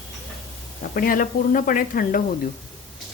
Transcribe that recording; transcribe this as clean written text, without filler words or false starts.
आपण ह्याला पूर्णपणे थंड होऊ देऊ.